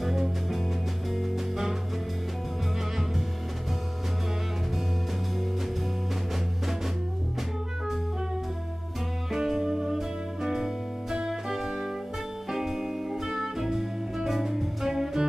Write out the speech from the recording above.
(no speech)